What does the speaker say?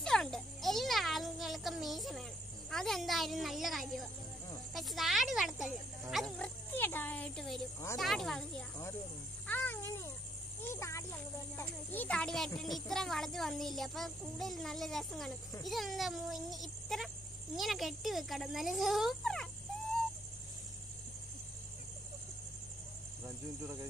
ഉണ്ട്. എല്ലാ ആളുകൾക്കും മീശ വേണം, അതെന്തായാലും നല്ല കാര്യമാണ്. പക്ഷെ താടി വളർത്തല്ലോ, അത് വൃത്തിയായിട്ട് വരും. താടി വളർത്തിയ ആ അങ്ങനെയാ. ഈ താടി അങ്ങ് വെട്ട, ഈ താടി വെട്ടേണ്ട ഇത്ര വളർത്തി വന്നില്ല, അപ്പൊ കൂടുതൽ നല്ല രസം കാണും. ഇതെന്താ ഇത്ര ഇങ്ങനെ കെട്ടി വെക്കണം, നല്ല സൂപ്പറാ. 5 മിനിറ്റ് കൂടെ.